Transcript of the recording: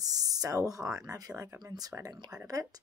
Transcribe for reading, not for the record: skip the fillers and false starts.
So hot, and I feel like I've been sweating quite a bit.